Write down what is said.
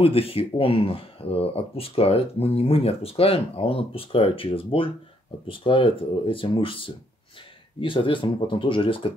Выдохе он отпускает, мы не отпускаем, а он отпускает через боль, отпускает эти мышцы. И, соответственно, мы потом тоже резко